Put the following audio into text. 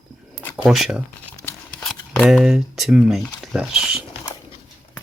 Koşa ve teammate'ler.